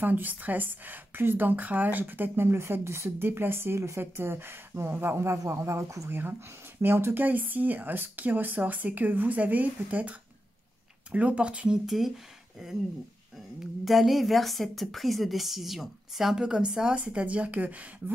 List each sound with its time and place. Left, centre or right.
0.0 s speech: right
6.0 s speech: right; by 12.1 s centre
13.8 s a woman's voice: centre; by 18.1 s right